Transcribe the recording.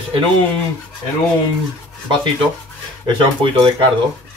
En un vasito, echar un poquito de caldo.